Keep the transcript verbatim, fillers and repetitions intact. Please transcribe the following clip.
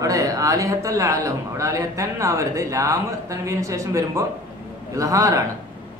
അവിടെ ആലിഹത്തൽ ലഅല്ലഹും, അവിടെ ആലിഹത്തൻ ആവരുത്. ലാമ് തൻവീന് ശേഷം വരുമ്പോൾ ഇൽഹാറാണ്.